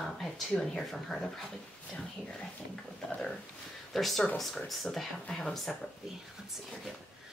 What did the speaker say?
I have two in here from her. They're probably down here, I think, with the other. They're circle skirts, so I have them separately. Let's see here. Yep.